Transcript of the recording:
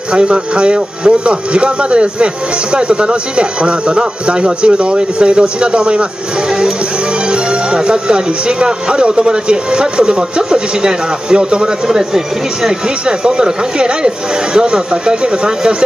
開門の時間までですね、しっかりと楽しんで、この後の代表チームの応援につなげてほしいなと思います。サッカーに自信があるお友達、サッカーでもちょっと自信ないなというお友達もですね、気にしない気にしない、そんなの関係ないです。どんどんサッカーゲーム参加して。